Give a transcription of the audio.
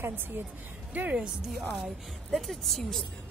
Can see it. There is the eye that it's used.